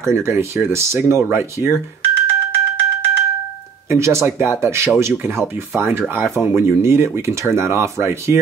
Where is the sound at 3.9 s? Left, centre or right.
Right.